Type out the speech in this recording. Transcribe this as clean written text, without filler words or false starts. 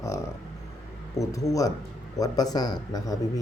ปู่ทวดวัดปราสาทนะครับพี่